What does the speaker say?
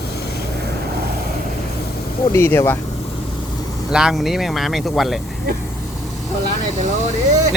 โอ้ดีเถอะวะ ล้างวันนี้แม่งมาแม่งทุกวันเลย เขาล้างให้ตลอดดิ